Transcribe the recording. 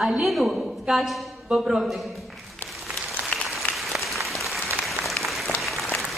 Аліну Ткач-Бобровник.